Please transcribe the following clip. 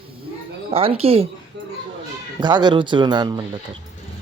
आणखी घागर उचलून आण म्हणलं तर.